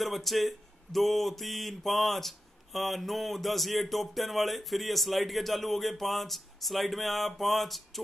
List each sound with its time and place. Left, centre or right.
0.0 s speech: centre